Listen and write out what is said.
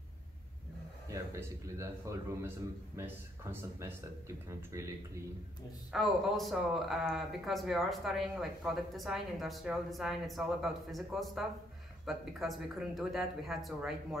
Yeah, basically the whole room is a mess, constant mess that you can't really clean. Yes. Oh, also, because we are studying like product design, industrial design, it's all about physical stuff. But because we couldn't do that, we had to write more.